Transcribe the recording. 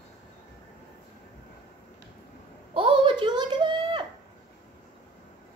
Oh, would you look at that?